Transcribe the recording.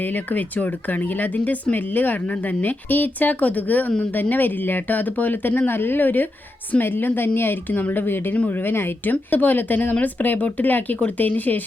ിലൊക്കെ വെച്ച് കൊടുക്കുകയാണെങ്കിൽ അതിന്റെ സ്മെല്ല് കാരണം തന്നെ ഈച്ച കൊതുക് ഒന്നും തന്നെ വരില്ല കേട്ടോ. അതുപോലെ തന്നെ നല്ലൊരു സ്മെല്ലും തന്നെയായിരിക്കും നമ്മുടെ വീടിന് മുഴുവനായിട്ടും. അതുപോലെ തന്നെ നമ്മൾ സ്പ്രേ ബോട്ടിലാക്കി കൊടുത്തതിന് ശേഷം